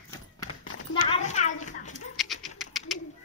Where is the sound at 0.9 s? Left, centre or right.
Centre.